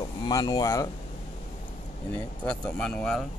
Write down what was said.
Manual. Ini throttle manual.